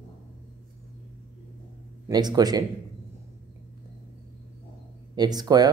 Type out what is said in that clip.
Next question, x square.